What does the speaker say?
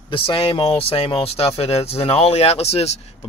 The same old, same old stuff. It is in all the atlases, but